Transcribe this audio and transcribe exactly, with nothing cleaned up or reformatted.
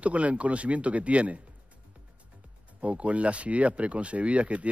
Con el conocimiento que tiene o con las ideas preconcebidas que tiene.